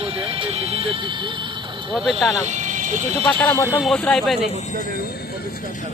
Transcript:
పోతే మిషన్ తెప్పించి కోపిస్తాను. ఈ చుట్టుపక్కల మొత్తం కోసుడు అయిపోయింది. నేను.